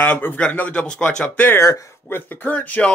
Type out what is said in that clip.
We've got another double squatch up there with the current shelf.